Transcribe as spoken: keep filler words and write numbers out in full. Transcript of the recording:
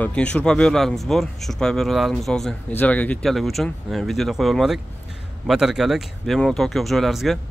Keyin shurpaberlarimiz bor. Shurpaberlarimiz hozir ijaraga ketganligi uchun videoda qo'ya olmadik. Batareykalik, bemalol tok yo'q joylaringizga.